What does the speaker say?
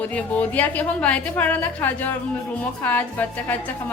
বৌদি আর কি এখন বানাইতে পারে না, খাজ রুমও খাজ, বাচ্চা কাচ্চা।